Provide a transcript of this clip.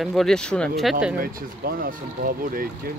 Որ ես շուն եմ, չէ՞ տենում։ Մեջս բան ասում, բա որ եկել։